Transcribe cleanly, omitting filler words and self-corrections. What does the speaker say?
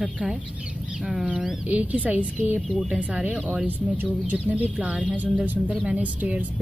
रखा है। एक ही साइज़ के ये पोट हैं सारे, और इसमें जो जितने भी फ्लावर हैं सुंदर सुंदर, मैंने स्टेयर्स।